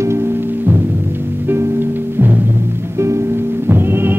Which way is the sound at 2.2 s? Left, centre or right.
Right.